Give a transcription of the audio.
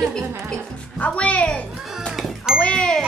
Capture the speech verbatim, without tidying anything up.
I win. I win.